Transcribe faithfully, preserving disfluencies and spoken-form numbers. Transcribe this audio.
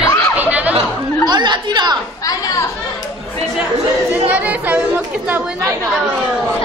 ¡Hola, tira! Señores, sabemos que está buena, pero...